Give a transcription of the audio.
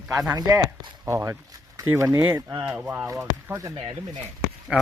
การหางแย่ อ๋อที่วันนี้ ว่าเขาจะแหน่หรือไม่แน่